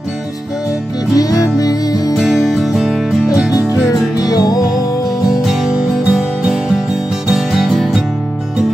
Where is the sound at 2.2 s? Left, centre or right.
Centre.